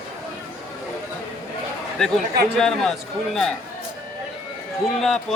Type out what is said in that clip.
দেখুন খুলনার মাছ, খুলনা, খুলনা।